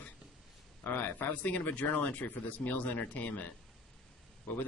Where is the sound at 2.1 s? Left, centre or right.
Left.